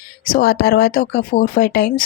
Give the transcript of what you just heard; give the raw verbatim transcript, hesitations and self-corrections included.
So ఆ తర్వాత ఒక four five times.